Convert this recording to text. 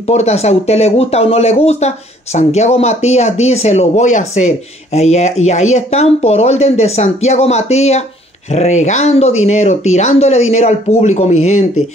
Importa si a usted le gusta o no le gusta, Santiago Matías dice, lo voy a hacer. Y ahí están por orden de Santiago Matías regando dinero, tirándole dinero al público, mi gente.